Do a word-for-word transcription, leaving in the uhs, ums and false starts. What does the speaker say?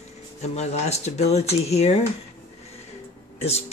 And my last ability here is